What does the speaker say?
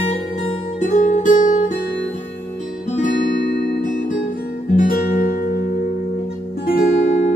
(no speech)